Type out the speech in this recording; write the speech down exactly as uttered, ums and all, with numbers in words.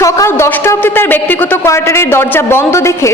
সকাল দশটা অবধি তার ব্যক্তিগত কোয়ার্টারের দরজা বন্ধ দেখে।